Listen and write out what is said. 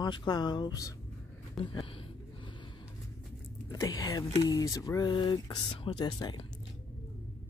Washcloths. They have these rugs. What's that say?